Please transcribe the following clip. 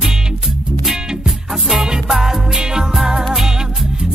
I saw we bad, we no man.